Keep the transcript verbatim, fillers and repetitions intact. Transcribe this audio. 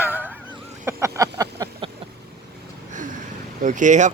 โอเคครับ